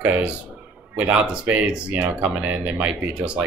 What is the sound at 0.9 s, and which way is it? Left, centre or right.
Speech, right.